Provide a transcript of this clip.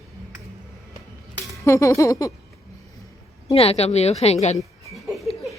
เนี่ยกับวิวแข่งกัน